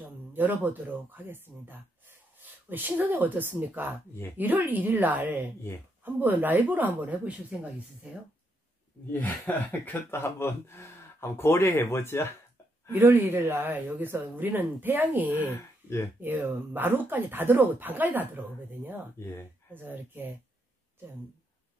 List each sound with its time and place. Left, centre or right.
0.0 s speech: right
9.5 s speech: left
10.1 s speech: left
12.9 s speech: right
15.4 s speech: left
16.2 s speech: right